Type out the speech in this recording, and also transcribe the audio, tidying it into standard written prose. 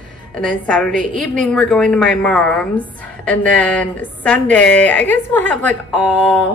And then Saturday evening, we're going to my mom's. And then Sunday, I guess we'll have like all